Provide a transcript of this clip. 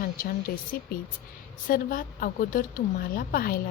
छान छान रेसिपीज सर्वात अगोदर तुम्हाला पाहायला.